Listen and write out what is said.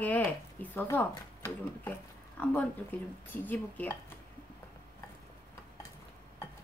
있어서 좀 이렇게 한번 이렇게 좀 뒤집을게요.